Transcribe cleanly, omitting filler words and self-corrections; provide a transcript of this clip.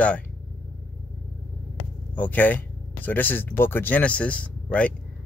Okay, so this is the book of Genesis, right?